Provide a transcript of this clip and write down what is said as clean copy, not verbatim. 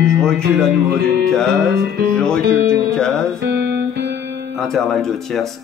Je recule à nouveau d'une case, je recule d'une case, intervalle de tierce.